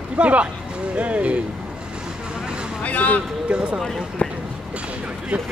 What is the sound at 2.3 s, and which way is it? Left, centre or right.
Vehicle, right.